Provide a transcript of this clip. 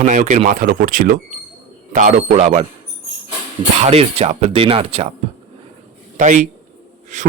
নায়কের মাথার ওপর ছিল, তার ওপর আবার ধারের চাপ, দেনার চাপ। তাই।